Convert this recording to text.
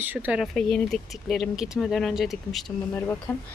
Şu tarafa yeni diktiklerim. Gitmeden önce dikmiştim bunları, bakın.